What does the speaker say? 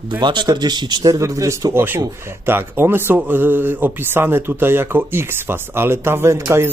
2,44 do 28. Tak, one są opisane tutaj jako X-Fast, ale ta wędka jest